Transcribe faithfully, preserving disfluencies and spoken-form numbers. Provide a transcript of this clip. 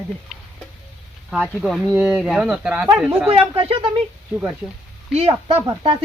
ખાચી તો અમે એ રહ્યા. એનો ત્રાસ છે, પણ હું કોઈ એમ કરશો તમે? શું કરશો? એ હપ્તા ભરતા.